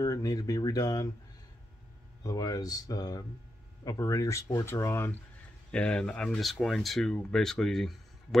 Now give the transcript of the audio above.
It needed to be redone. Otherwise, the upper radiator supports are on, and I'm just going to basically wait.